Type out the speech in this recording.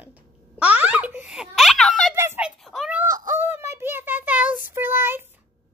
And all my best friends, all of my BFFLs for life.